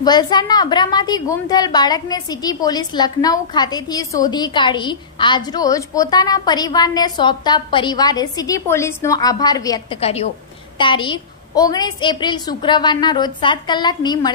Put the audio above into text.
વલસાડના અબ્રામાથી ગુમ થયેલ બાળકને સિટી પોલીસ લખનઉ ખાતેથી શોધી કાઢી આજરોજ પોતાના પરિવારને સોંપતા પરિવારે સિટી પોલીસનો આભાર વ્યક્ત કર્યો. તારીખ 19 એપ્રિલ શુક્રવારના રોજ 7 કલાકની.